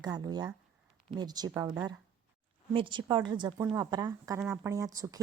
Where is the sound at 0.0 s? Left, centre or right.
Centre.